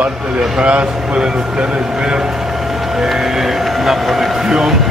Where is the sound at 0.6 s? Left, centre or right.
Right.